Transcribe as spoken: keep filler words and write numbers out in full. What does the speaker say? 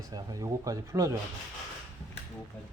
있어요. 그래서 요거까지 풀어줘야 돼. 요거까지.